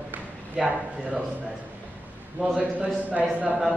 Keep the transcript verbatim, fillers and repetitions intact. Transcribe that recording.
Kwiaty rozdać. Może ktoś z Państwa, pan